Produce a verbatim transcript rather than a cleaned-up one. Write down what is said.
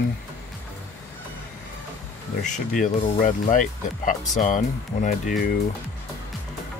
There should be a little red light that pops on when I do.